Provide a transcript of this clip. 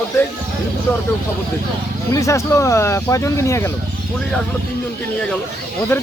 দেই, রিপোর্টারকেও খবর দিই। পুলিশ আসলো, কয়জনকে নিয়ে গেল? পুলিশ আসলো, তিনজনকে নিয়ে গেল। ওদের।